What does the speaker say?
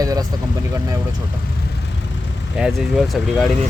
असतं कंपनीकडनं एवढं छोटं. ॲज युजल सगळी गाडी.